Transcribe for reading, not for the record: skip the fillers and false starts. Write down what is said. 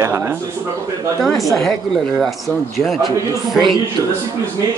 Né? Então essa regularização diante do feito.